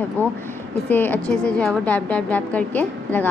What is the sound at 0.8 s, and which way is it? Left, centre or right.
Speech, centre.